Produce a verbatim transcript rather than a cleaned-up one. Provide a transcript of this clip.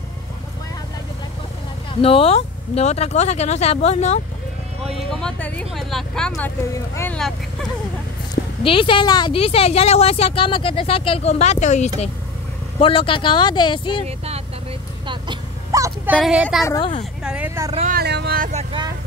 No puedes hablar de otra cosa en la cama. No, de otra cosa que no sea vos, no. Oye, ¿cómo te dijo? En la cama, te dijo. En la cama. Dice, la, dice, ya le voy a decir a cama que te saque el combate, ¿oíste? Por lo que acabas de decir. Tarjeta, tarjeta, tarjeta roja. Tarjeta roja le vamos a sacar.